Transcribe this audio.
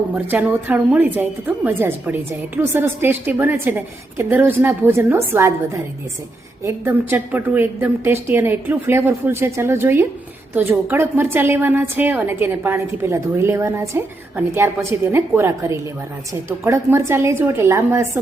મરચાંનું અથાણું મળી જાય તો તો મજા જ પડી જાય. એટલું સરસ ટેસ્ટી બને છે ને કે દરરોજના ભોજનનો સ્વાદ વધારી દેશે. એકદમ ચટપટું, એકદમ ટેસ્ટી અને એટલું ફ્લેવરફુલ છે. ચાલો જોઈએ. તો જો, કડક મરચાં લેવાના છે અને તેને પાણીથી પહેલાં ધોઈ લેવાના છે અને ત્યાર પછી તેને કોરા કરી લેવાના છે. તો કડક મરચાં લેજો એટલે લાંબા.